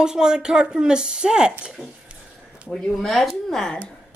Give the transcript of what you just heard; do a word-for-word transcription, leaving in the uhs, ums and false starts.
Most wanted card from the set. Would you imagine that?